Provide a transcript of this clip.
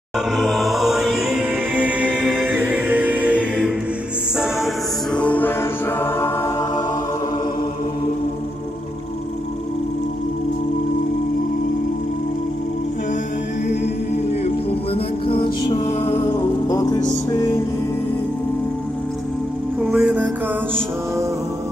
Моїм серцю лежав. Ей, плине кача по тисині, плине кача.